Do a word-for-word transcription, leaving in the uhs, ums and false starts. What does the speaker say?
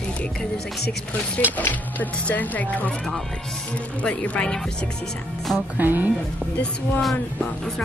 Because there's like six posters, but it's like twelve dollars. But you're buying it for sixty cents. Okay. This one um, is not.